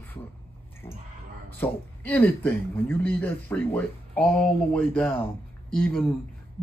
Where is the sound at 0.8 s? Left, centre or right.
Centre.